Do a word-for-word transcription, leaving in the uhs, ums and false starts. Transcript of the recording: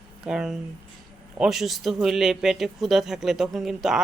কারণ অসুস্থ হইলে পেটে ক্ষুধা থাকলে তখন কিন্তু।